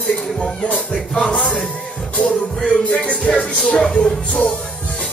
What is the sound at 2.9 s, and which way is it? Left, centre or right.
Speech, left.